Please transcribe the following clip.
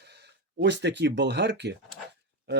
Ось такі болгарки.